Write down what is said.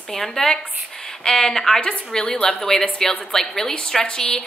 Spandex, and I just really love the way this feels. It's like really stretchy.